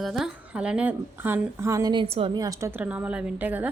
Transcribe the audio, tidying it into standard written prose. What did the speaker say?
కదా. అలానే ఆంజనేయ స్వామి అష్టోత్తర నామాలు అవి ఉంటాయి కదా.